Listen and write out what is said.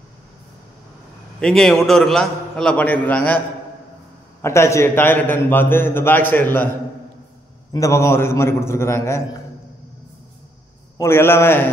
இங்கேயும் வுட் ஒர்க்லாம் நல்லா பண்ணியிருக்கிறாங்க. Attach toilet and பாத்து. இந்த பேக் சைடில் இந்த பக்கம் ஒரு இது மாதிரி கொடுத்துருக்குறாங்க. உங்களுக்கு எல்லாமே.